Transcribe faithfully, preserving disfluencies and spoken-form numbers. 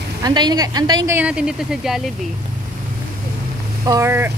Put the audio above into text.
Antayin, antayin kaya natin dito sa Jollibee. Or.